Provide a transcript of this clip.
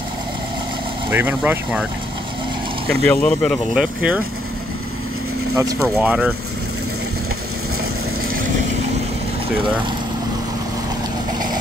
Leaving a brush mark. It's going to be a little bit of a lip here. That's for water. See there?